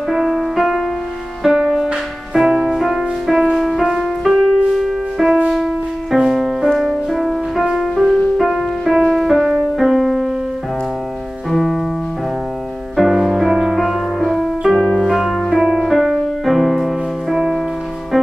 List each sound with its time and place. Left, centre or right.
0.1 s music: centre
1.9 s music: centre
6.1 s music: centre
11.5 s music: centre
12.9 s music: centre
14.8 s music: centre
15.0 s music: centre